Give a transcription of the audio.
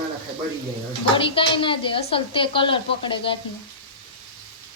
નખાય, બળી જાય. બળી કાંઈ ના જાય, અસલ તે કલર પકડે ગાંઠનો.